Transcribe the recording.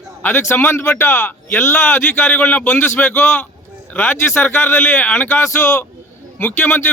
ಅದಕ್ಕೆ ಸಂಬಂಧಪಟ್ಟ ಎಲ್ಲ ಅಧಿಕಾರಿಗಳನ್ನ ಬಂಧಿಸಬೇಕು. ರಾಜ್ಯ ಸರ್ಕಾರದಲ್ಲಿ ಹಣಕಾಸು ಮುಖ್ಯಮಂತ್ರಿ.